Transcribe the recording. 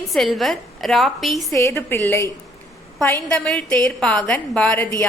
செல்வர் ரா. பி. சேதுப்பிள்ளை. பைந்தமிழ் தேர்ப்பாகன் பாரதியார்.